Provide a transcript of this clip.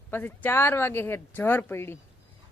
પછી 4 વાગે હેર જર પડી.